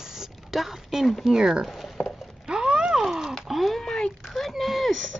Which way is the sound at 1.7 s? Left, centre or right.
Centre.